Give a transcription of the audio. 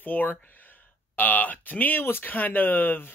4. To me, it was kind of